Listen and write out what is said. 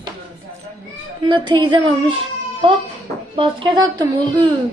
Bunu da teyzem almış. Hop basket attım oldu.